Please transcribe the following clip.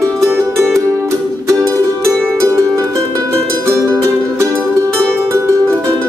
(no speech)